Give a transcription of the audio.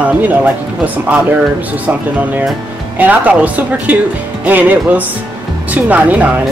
You know, like you can put some hors d'oeuvres or something on there. And I thought it was super cute, and it was $2.99.